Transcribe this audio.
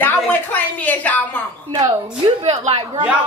Y'all wouldn't claim me as y'all mama. No, you built like grandma.